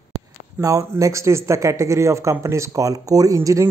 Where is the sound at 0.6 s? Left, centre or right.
Right.